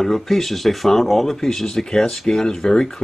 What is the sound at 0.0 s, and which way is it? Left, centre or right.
Speech, centre.